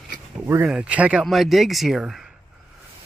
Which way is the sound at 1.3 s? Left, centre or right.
Centre.